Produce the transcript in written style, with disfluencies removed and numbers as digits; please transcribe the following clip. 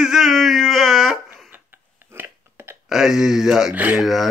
Is that who you are? This is not good, man.